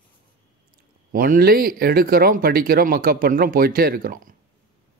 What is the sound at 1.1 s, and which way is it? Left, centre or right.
Speech, right.